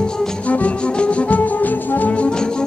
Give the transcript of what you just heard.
(no speech)